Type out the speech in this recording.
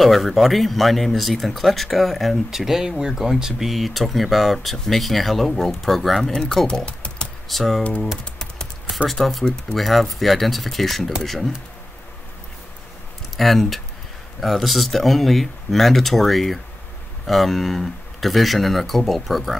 Hello everybody, my name is Ethan Kleczka, and today we're going to be talking about making a Hello World program in COBOL. So first off, we have the identification division, and this is the only mandatory division in a COBOL program.